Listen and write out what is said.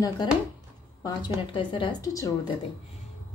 ना करें, 5 मिनट का इसे रेस्ट ज़रूर दे दें।